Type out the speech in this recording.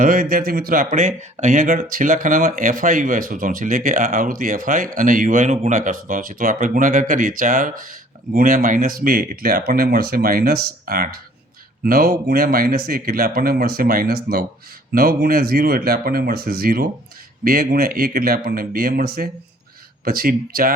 હવે વિદ્યાર્થી મિત્રો, આપણે અહીંયા આગળ છેલ્લા ખાનામાં એફઆઈ યુઆઈ શોધવાનું છે, એટલે કે આ આવૃત્તિ એફઆઈ અને યુઆઈનો ગુણાકાર શોધવાનો છે. તો આપણે ગુણાકાર કરીએ. 4 ગુણ્યા -2 એટલે આપણને મળશે -8. 9 ગુણ્યા -1 એટલે આપણને મળશે -9. 9 ગુણ્યા 0 એટલે આપણને મળશે 0. 2 ગુણ્યા 1 એટલે આપણને 2 મળશે. પછી 4.